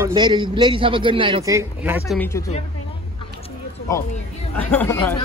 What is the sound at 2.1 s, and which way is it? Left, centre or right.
Speech, centre.